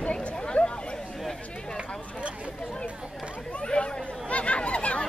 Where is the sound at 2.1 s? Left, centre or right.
Right.